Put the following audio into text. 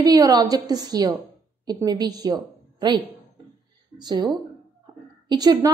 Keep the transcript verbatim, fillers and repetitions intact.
Maybe your object is here, it may be here, right? So it should not.